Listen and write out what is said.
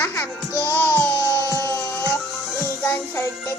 함께. 이건 절대.